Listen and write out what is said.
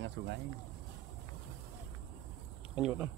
Sungai. Anyut lah.